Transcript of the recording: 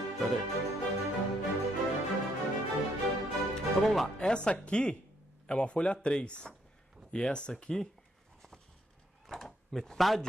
Pera aí. Então vamos lá. Essa aqui é uma folha A3. E essa aqui, metade.